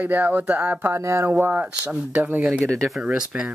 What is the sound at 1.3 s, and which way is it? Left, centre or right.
Speech, right.